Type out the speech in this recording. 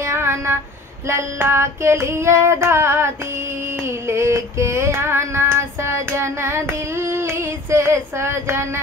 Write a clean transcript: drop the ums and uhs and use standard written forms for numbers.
आना लल्ला के लिए दादी, लेके आना सजन दिल्ली से सजन।